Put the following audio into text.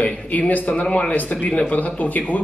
И вместо нормальной стабильной подготовки к выборам.